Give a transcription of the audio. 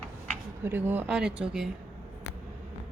그리고 아래쪽에.